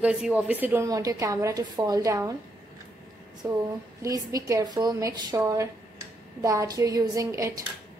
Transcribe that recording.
Because you obviously don't want your camera to fall down. So please be careful, make sure that you're using it.